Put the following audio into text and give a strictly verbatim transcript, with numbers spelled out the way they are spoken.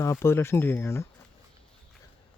നാൽപ്പത് ലക്ഷം രൂപയാണ്.